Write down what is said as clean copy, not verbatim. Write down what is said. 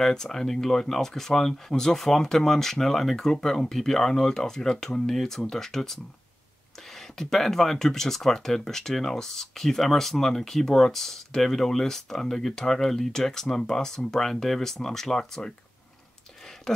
Bereits einigen Leuten aufgefallen und so formte man schnell eine Gruppe, um P.P. Arnold auf ihrer Tournee zu unterstützen. Die Band war ein typisches Quartett, bestehend aus Keith Emerson an den Keyboards, David O'List an der Gitarre, Lee Jackson am Bass und Brian Davison am Schlagzeug. Das